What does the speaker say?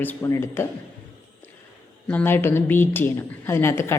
Spoon എടുത്ത് നന്നായിട്ടൊന്ന് beat ചെയ്യണം. അതിനകത്ത്.